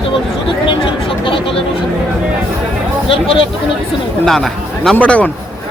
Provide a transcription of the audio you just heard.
যদি কোরআন শরীফ সত্য হয় তাহলে আমার সাথে। এরপরে আর তো কোনো কিছু নেই। না না, নাম্বারটা কোন?